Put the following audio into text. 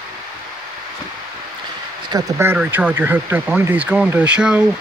He's got the battery charger hooked up on it. He's going to a show.